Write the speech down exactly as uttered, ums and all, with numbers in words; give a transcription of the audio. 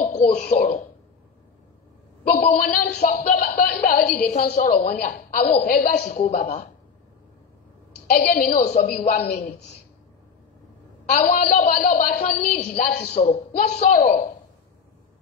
Kò sọ̀rọ̀. Gbogbo wọn náà ń sọ nígbà wọn dìde tán sọ̀rọ̀, wọn ni àwọn ò fẹ́ gbàsìkò bàbá. Ẹ jẹ́ mi náà sọ bíi one minute. Àwọn lọ́balọ́ba tán nídìí láti sọ̀rọ̀, wọ́n sọ̀rọ̀.